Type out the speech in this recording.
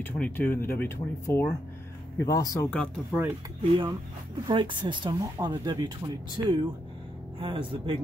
W22 and the W24. We've also got the brake. The brake system on the W22 has the big